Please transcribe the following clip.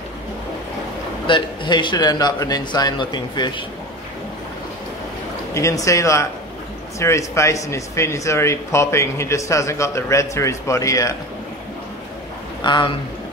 That he should end up an insane looking fish. You can see like through his face and his fin, he's already popping. He just hasn't got the red through his body yet.